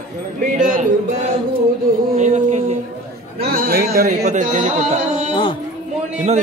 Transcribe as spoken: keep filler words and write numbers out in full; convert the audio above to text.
ಬಿಡಲು ಬಹುದು. ಕ್ಲೈಂಟ್ ಯಾರೋ ಇಪ್ಪತ್ತೈದು ಕೆಜಿ ಕೊಟ್ಟ. ಇನ್ನೊಂದು.